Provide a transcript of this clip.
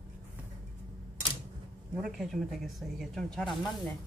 이렇게 해주면 되겠어. 이게 좀 잘 안 맞네.